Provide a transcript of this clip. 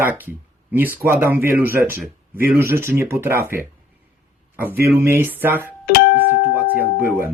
Taki. Nie składam wielu rzeczy. Wielu rzeczy nie potrafię. A w wielu miejscach i sytuacjach byłem.